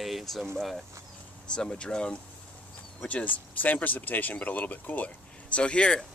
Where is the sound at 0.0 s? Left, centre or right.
Centre.